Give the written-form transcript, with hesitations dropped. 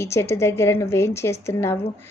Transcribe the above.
ఈ చెట్టు దగ్గర నువ్వేం చేస్తున్నావు?